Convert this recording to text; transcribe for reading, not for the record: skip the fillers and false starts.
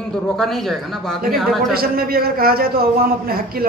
तो रोका नहीं जाएगा ना, बाद में लेकिन डेपुटेशन में भी अगर कहा जाए तो अवाम अपने हक की।